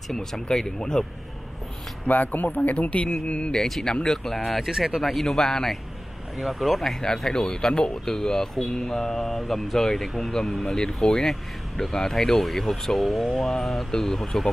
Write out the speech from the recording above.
Trên 100 cây đường hỗn hợp. Và có một vài cái thông tin để anh chị nắm được là chiếc xe Toyota Innova này, Innova Cross này đã thay đổi toàn bộ từ khung gầm rời thành khung gầm liền khối này, được thay đổi hộp số từ hộp số có.